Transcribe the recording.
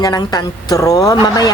Na ng tantrum. Mamaya.